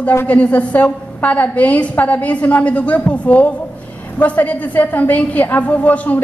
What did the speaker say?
Da organização, parabéns, parabéns em nome do Grupo Volvo. Gostaria de dizer também que a Volvo Ocean.